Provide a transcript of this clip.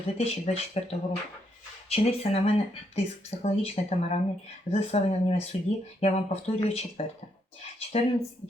2024 року чинився на мене тиск психологічний та моральний з висловленнями судді, я вам повторюю четверте. 14.